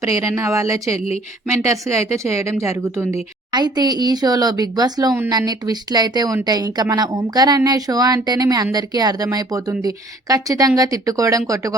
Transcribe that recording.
ప్రేరణ వాళ్ళ చెల్లి మెంటర్స్గా అయితే చేయడం జరుగుతుంది. అయితే ఈ షోలో బిగ్ బాస్లో ఉన్నన్ని ట్విస్ట్లు అయితే ఉంటాయి. ఇంకా మన ఓంకార్ అనే షో అంటేనే మీ అందరికీ అర్థమైపోతుంది. ఖచ్చితంగా తిట్టుకోవడం, కొట్టుకోవడం.